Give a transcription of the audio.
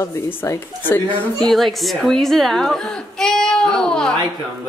Love these, like, so you like squeeze it out. Ew. I don't like them.